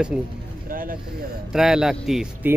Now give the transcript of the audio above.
3 lakh 30। 3 lakh 30।